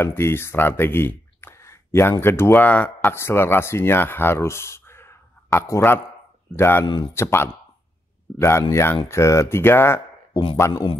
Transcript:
Ganti strategi. Yang kedua, akselerasinya harus akurat dan cepat. Dan yang ketiga, umpan-umpan.